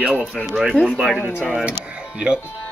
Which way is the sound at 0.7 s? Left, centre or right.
Left.